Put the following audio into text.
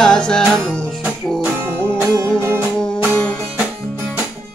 Asa no sufoco.